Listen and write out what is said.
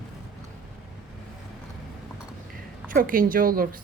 Çok ince olur.